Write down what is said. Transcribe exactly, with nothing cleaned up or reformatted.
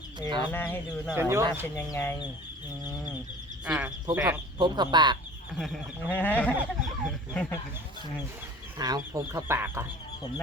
เออเอาหน้าให้ดูหน่อยหน้าเป็นยังไง อืม อ่า ผมขับผมขับปาก เอาผมเข้าปากก่อน ผม